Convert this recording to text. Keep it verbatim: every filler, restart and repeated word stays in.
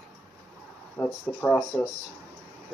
That's the process.